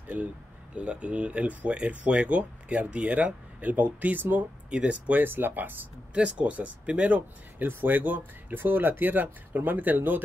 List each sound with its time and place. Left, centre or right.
0.1 s speech: right
6.1 s speech: centre